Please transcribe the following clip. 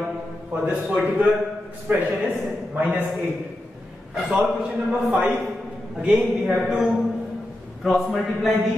For this particular expression is minus 8. To solve question number 5, again we have to cross multiply.